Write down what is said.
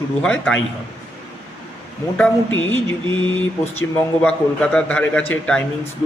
শুরু হয় তাই হবে। মোটামুটি যদি পশ্চিমবঙ্গ বা কলকাতার ধারে কাছে টাইমিংসগুলো।